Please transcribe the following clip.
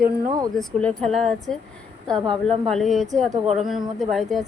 জন্য ওদের স্কুলে খেলা আছে। তা ভাবলাম ভালোই হয়েছে, এত গরমের মধ্যে বাড়িতে।